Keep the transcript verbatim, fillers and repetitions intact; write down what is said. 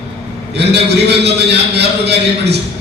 എന്റെ ഗുരുവിൽ നിന്ന് ഞാൻ വേറൊരു കാര്യം പഠിച്ചു.